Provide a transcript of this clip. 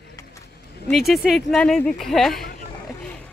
नीचे से इतना नहीं दिख रहा है।